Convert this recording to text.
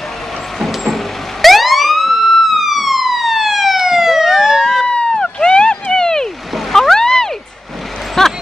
Candy! All right!